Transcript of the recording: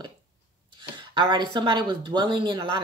Alrighty, somebody was dwelling in a lot